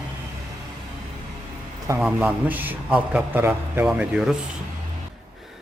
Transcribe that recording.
Tamamlanmış. Alt katlara devam ediyoruz.